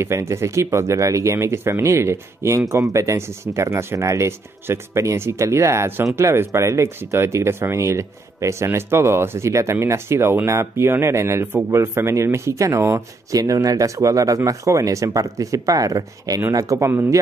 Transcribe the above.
Diferentes equipos de la Liga MX Femenil y en competencias internacionales. Su experiencia y calidad son claves para el éxito de Tigres Femenil. Pero eso no es todo, Cecilia también ha sido una pionera en el fútbol femenil mexicano, siendo una de las jugadoras más jóvenes en participar en una Copa Mundial.